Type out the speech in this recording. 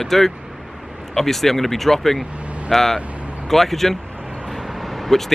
Do. Obviously, I'm going to be dropping glycogen, which